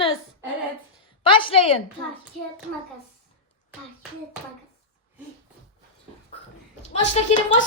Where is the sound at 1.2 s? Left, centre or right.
Centre.